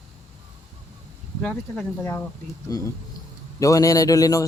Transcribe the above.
Grabe talagang bayawak dito. Doon na yan, Idol Lino.